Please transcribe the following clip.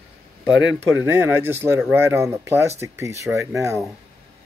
But I didn't put it in. I just let it ride on the plastic piece right now.